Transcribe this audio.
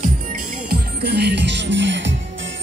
Говоришь мне.